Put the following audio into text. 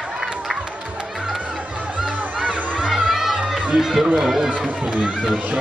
I prva u ovoj skupini.